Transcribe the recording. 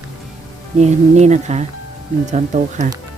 นี่นะคะ1ช้อนโต๊ะค่ะ